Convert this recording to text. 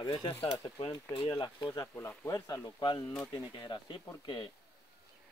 A veces hasta se pueden pedir las cosas por la fuerza, lo cual no tiene que ser así porque.